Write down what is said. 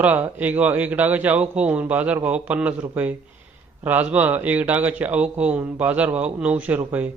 एक डागाची आवक होऊन बाजारभाव 50 रुपये. राजमा एक डागाची आवक होऊन बाजारभाव 900 रुपये.